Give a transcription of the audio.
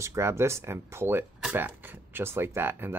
Just grab this and pull it back, just like that. And